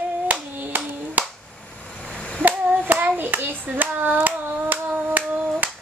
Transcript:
The valley is low.